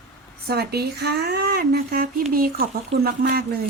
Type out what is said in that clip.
สวัสดีค่ะนะคะ พี่บีขอบพระคุณมาก ๆ เลย